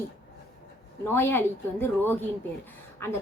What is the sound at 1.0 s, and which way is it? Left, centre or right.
A woman's voice, centre.